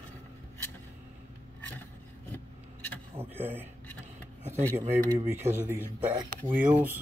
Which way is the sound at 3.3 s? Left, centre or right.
Centre.